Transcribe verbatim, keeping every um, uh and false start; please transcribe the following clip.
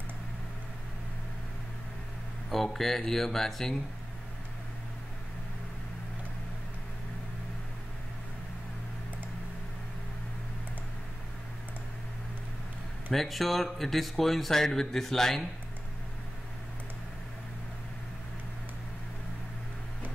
Okay, here matching. Make sure it is coincide with this line.